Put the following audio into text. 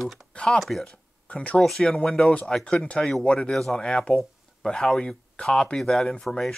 Copy it. Control C on Windows. I couldn't tell you what it is on Apple, but how you copy that information.